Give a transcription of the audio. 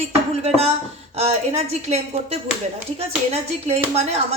লিখতে ভুলবে না, এনার্জি ক্লেম করতে ভুলবে না, ঠিক আছে? এনার্জি ক্লেম মানে আমার।